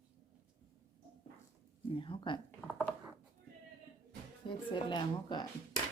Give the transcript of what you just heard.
นี่เฮาก็ เฮ็ดเสร็จแล้วเฮาก็